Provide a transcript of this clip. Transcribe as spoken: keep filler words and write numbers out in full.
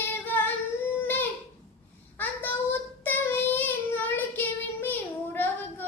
அன்னை அந்த உத்தமியின் ஒழுக்கி விண்மீன் உறவு.